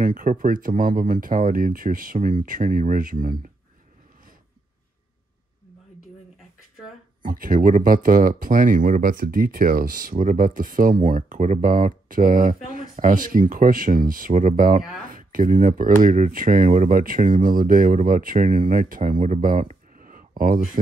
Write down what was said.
Incorporate the Mamba mentality into your swimming training regimen? By doing extra. Okay, what about the planning? What about the details? What about the film work? What about asking questions? What about getting up earlier to train? What about training in the middle of the day? What about training at nighttime? What about all the things?